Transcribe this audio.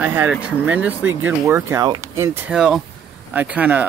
I had a tremendously good workout until I kind of